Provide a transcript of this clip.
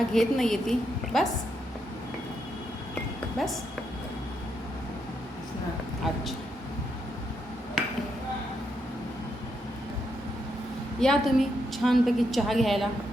घेत नाही आहे ती. बस बस. अच्छा, या तुम्ही छानपैकी चहा घ्यायला.